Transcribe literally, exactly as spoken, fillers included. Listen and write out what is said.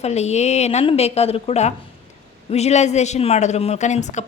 ಏನನ್ನು ಬೇಕಾದರೂ ಕೂಡ ವಿಜುವಲೈಸೇಷನ್ ಮಾಡೋದ್ರ ಮೂಲಕ ನಿಮ್ಮ.